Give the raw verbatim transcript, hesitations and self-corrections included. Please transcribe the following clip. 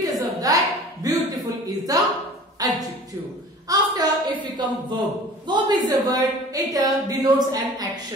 Because of that, beautiful is the adjective. After, if we come verb, verb is a word, it uh, denotes an action.